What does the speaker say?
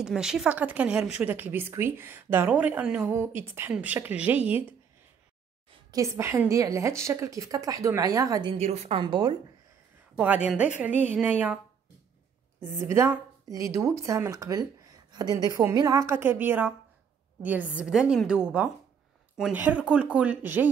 ماشي فقط كنهرمشوا داك البسكوي، ضروري انه يتطحن بشكل جيد. كيصبح عندي على هذا الشكل كيف كتلاحظوا معايا. غادي نديرو في un bol وغادي نضيف عليه هنايا الزبدة اللي ذوبتها من قبل. غادي نضيفو ملعقة كبيرة ديال الزبدة اللي مذوبه ونحركوا الكل جيد.